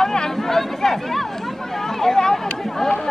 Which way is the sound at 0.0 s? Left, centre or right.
Centre.